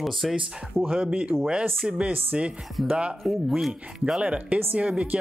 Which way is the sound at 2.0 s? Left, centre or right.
Right.